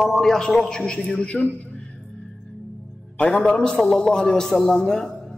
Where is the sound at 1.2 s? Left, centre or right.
Left.